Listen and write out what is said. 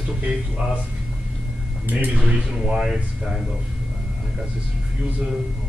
Okay to ask maybe the reason why it's kind of unconscious refusal?